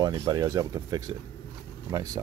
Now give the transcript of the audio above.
Anybody. I was able to fix it myself.